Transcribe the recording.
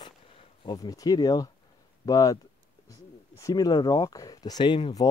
of material, but similar rock, the same